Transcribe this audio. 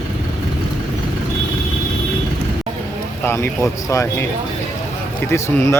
आता आम्ही पोहोचतो आहे. किती सुंदर.